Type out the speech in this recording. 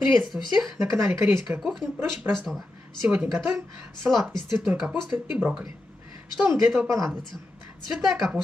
Приветствую всех на канале Корейская кухня проще простого. Сегодня готовим салат из цветной капусты и брокколи. Что нам для этого понадобится? Цветная капуста.